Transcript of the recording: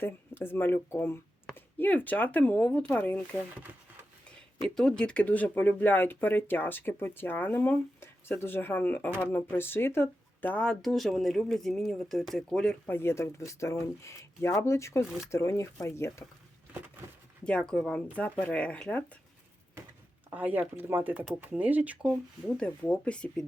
З малюком і вивчати мову тваринки. І тут дітки дуже полюбляють перетяжки, потягнемо. Все дуже гарно, гарно пришито. Та дуже вони люблять змінювати цей колір паєток двосторонній. Яблучко з двосторонніх паєток. Дякую вам за перегляд. А як придбати таку книжечку, буде в описі під.